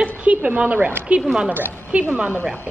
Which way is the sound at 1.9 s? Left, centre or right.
Right.